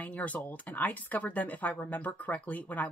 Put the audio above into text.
Years old, and I discovered them, if I remember correctly, when I